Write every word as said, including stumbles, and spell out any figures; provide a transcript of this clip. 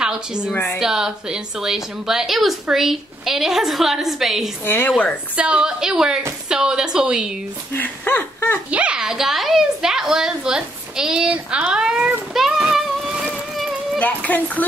Couches and right. stuff, the installation, but it was free and it has a lot of space. And it works. So it works. So that's what we use. Yeah, guys, that was what's in our bag. That concludes.